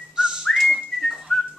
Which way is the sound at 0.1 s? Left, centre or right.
Centre.